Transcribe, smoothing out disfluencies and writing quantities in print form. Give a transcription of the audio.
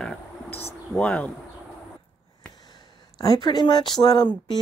Just wild. I pretty much let them be